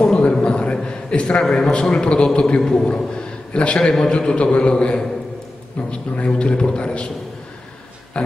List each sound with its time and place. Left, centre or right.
0.0 s a sound: left
1.4 s a man's voice: centre
3.5 s a man's voice: left